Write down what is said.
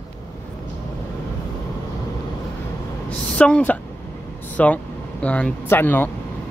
松山松，赞哦。